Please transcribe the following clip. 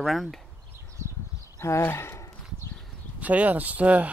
Around. So yeah, that's the